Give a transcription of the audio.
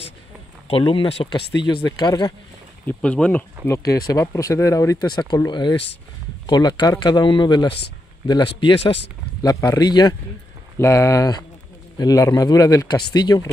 Columnas o castillos de carga. Y pues bueno, lo que se va a proceder ahorita es colocar cada una de las piezas, la parrilla, la armadura del castillo.